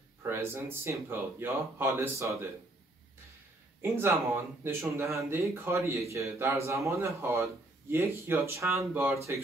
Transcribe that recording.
Present Simple یا حال ساده. این زمان نشون دهنده کاریه که در زمان حال یک یا چند بار.